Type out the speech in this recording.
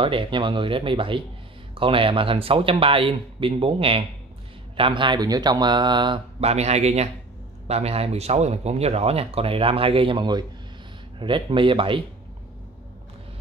Đẹp nha mọi người, Redmi 7. Con này màn hình 6.3 inch, pin 4000, RAM 2, bộ nhớ trong 32 GB nha. 32 16 thì mình cũng không nhớ rõ nha. Con này RAM 2 GB nha mọi người. Redmi 7.